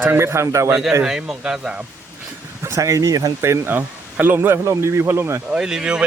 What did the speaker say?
ทั้งเม็ดทานตะวัน เดี๋ยวจะ เอ้ย หายหมองกาสาม ทั้งไอ้นี่ทั้งเต็นท์เอาพัดลมด้วยพัดลมรีวิวพัดลมหน่อย เอ้ยรีวิวไป